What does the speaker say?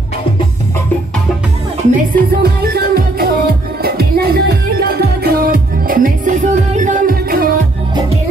Месӯзонай ғамакон, дил надорӣ гапакон, месӯзонай ғамакон.